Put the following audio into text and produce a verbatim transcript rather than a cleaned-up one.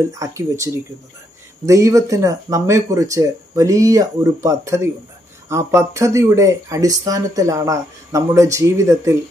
ആക്കി വച്ചിരിക്കുന്നത്. ദൈവത്തിന് നമ്മെക്കുറിച്ച് വലിയ ഒരു പദ്ധതിയുണ്ട്. ആ പദ്ധതിയുടെ അടിസ്ഥാനത്തിലാണ് നമ്മുടെ ജീവിതത്തിൽ.